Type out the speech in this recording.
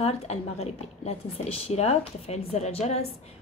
المغربي. لا تنسى الاشتراك، تفعيل زر الجرس.